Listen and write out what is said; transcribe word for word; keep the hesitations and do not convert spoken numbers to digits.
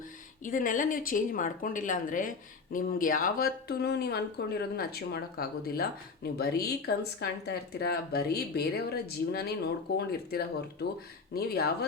ಇದನ್ನೆಲ್ಲ ನೀವು ಚೇಂಜ್ ಮಾಡ್ಕೊಂಡಿಲ್ಲ ಅಂದರೆ ನಿಮ್ಗೆ ಯಾವತ್ತೂ ನೀವು ಅಂದ್ಕೊಂಡಿರೋದನ್ನ ಅಚೀವ್ ಮಾಡೋಕ್ಕಾಗೋದಿಲ್ಲ. ನೀವು ಬರೀ ಕನಸು ಕಾಣ್ತಾ ಇರ್ತೀರ, ಬರೀ ಬೇರೆಯವರ ಜೀವನನೇ ನೋಡ್ಕೊಂಡಿರ್ತೀರ ಹೊರತು ನೀವು ಯಾವ.